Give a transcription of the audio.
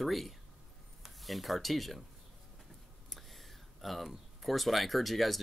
3 in Cartesian. Of course, what I encourage you guys to